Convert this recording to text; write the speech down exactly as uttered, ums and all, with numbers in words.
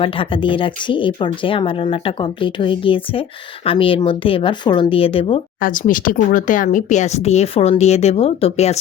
ঢাকা দিয়ে রাখছি। এই পর্যায়ে আমার রান্নাটা কমপ্লিট হয়ে গিয়েছে। আমি এর মধ্যে এবার ফোড়ন দিয়ে দেব। আজ মিষ্টি কুমড়োতে আমি পেঁয়াজ দিয়ে ফোড়ন দিয়ে দেব। তো পেঁয়াজ।